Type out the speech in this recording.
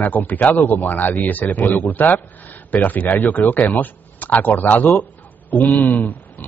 Complicado, como a nadie se le puede ocultar, pero al final yo creo que hemos acordado un